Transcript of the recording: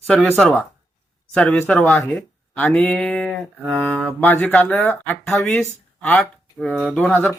सर्वे सर्वा आहे. आणि माझे काल 28/8/2000.